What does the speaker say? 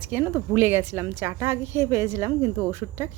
আজকে জানো তো ভুলে গেছিলাম, চাটা আগে খেয়ে ফেলেছিলাম কিন্তু ওষুধটা।